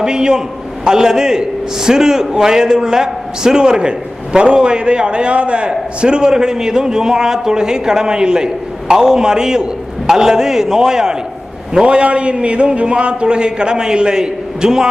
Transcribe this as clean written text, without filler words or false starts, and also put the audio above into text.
சபியுன் அல்லது சிறு வயதுள்ள சிறுவர்கள், பருவ வயதை அடையாத சிறுவர்கள் மீதும் ஜும்ஆ தொழுகை கடமை இல்லை. அவு மரீல் அல்லது நோயாளி, நோயாளியின் மீதும் ஜும்ஆ தொழுகை கடமை இல்லை. ஜும்ஆ.